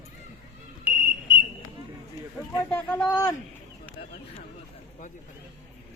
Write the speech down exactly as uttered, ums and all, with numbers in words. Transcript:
Super tackle on.